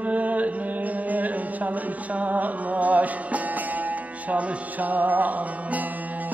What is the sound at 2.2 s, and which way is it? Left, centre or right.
Music, right.